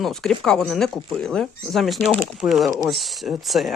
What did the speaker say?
Ну, скріпка вони не купили. Замість нього купили ось це.